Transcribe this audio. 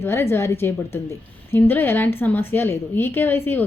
ద్వారా జారీ చేయబడుతుంది. ఇందులో ఎలాంటి సమస్య లేదు. ఈకేవైసీ.